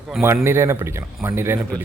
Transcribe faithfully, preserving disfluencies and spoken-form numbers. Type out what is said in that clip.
മണ്ണിരേനെ പിടിക്കണം. മണ്ണിരേനെ പിടിച്ച്.